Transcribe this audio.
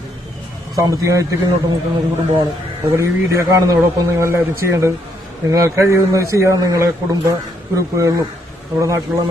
സാമ്പത്തികമായിട്ട് പിന്നോട്ട് നിൽക്കുന്ന ഒരു കുടുംബമാണ്. അതുപോലെ ഈ വീഡിയോ കാണുന്നതോടൊപ്പം നിങ്ങളെല്ലാവരും ചെയ്യേണ്ടത്, നിങ്ങളാൽ കഴിയുന്നത് ചെയ്യാൻ നിങ്ങളെ കുടുംബ ഗ്രൂപ്പുകളിലും നമ്മുടെ നാട്ടിലുള്ള.